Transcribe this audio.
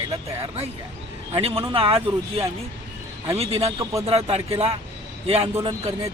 तयार नाही आहे. आणि म्हणून आज रोजी आम्ही दिनांक 15 तारखेला हे आंदोलन करण्याची.